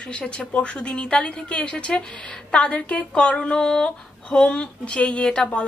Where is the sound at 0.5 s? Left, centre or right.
Left.